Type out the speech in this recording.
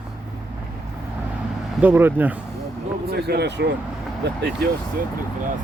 Доброго дня. Все хорошо. Да, идешь, все прекрасно.